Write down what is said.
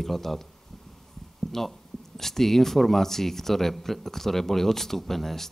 Ihlatát. No, z tých informácií, ktoré boli odstúpené z